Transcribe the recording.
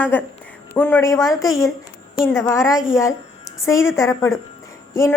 உன்னுடைய வாழ்க்கையில் இந்த வாராகியால் செய்து தரப்படும்.